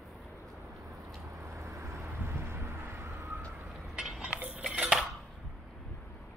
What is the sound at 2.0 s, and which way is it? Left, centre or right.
Vehicle, right.